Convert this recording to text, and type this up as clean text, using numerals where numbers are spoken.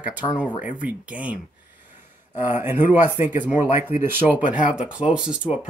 A turnover every game. And who do I think is more likely to show up and have the closest to a